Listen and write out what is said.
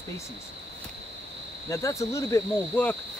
Species. Now that's a little bit more work.